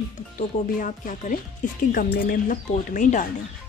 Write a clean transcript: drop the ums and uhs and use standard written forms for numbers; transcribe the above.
पत्तों को भी आप क्या करें, इसके गमले में मतलब पोट में ही डाल दें।